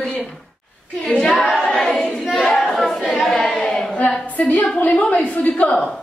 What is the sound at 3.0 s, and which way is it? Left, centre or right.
Speech, centre.